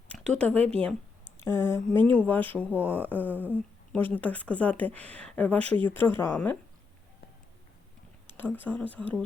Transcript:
Тут виб'є меню вашого, можна так сказати, вашої програми. Так, зараз загрузимо.